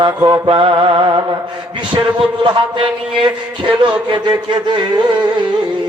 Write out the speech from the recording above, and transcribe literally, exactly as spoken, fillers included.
প্রাণ। বিষের বোতল হাতে নিয়ে খেলো কেঁদে কেঁদে।